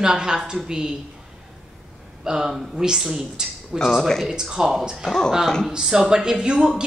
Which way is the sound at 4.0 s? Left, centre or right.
Centre.